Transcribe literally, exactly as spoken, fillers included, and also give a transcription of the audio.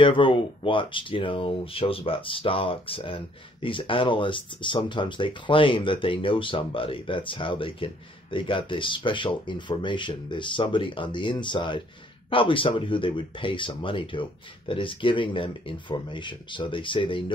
Ever watched, you know, shows about stocks, and these analysts, sometimes they claim that they know somebody. That's how they can, they got this special information. There's somebody on the inside, probably somebody who they would pay some money to, that is giving them information. So they say they know.